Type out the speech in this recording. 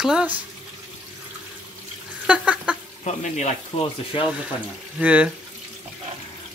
Class. Put them in, you like close the shelves up on you. Yeah.